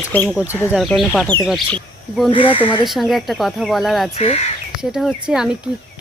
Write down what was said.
কাজকর্ম করছিল, যার কারণে পাঠাতে পারছি। বন্ধুরা, তোমাদের সঙ্গে একটা কথা বলার আছে, সেটা হচ্ছে আমি কি